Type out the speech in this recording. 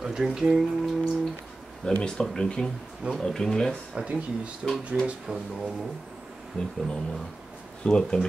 Drinking. Let me stop drinking. No. Or drink less. I think he still drinks per normal. Drink per normal. So what temperature?